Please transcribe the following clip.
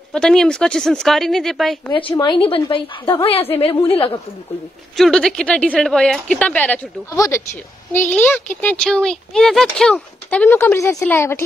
पता नहीं हम इसको अच्छे संस्कार ही नहीं दे पाए, मैं अच्छी माँ ही नहीं बन पाई। दवा यहाँ से, मेरे मुंह नहीं लगा तो बिल्कुल भी। चुट्टू देख कितना डिसेंट बॉय है, कितना प्यारा चुट्टू। बहुत अच्छी हो, देख लिया कितना अच्छा हूँ मैं ज़्यादा अच्छा हूँ, तभी मैं अमृतसर से लाया हुआ।